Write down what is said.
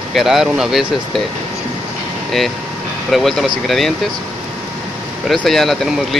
Refrigerar una vez revuelto los ingredientes. Pero esta ya la tenemos lista.